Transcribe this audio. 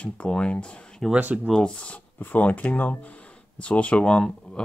Point. Jurassic World: The Fallen Kingdom. It's also one.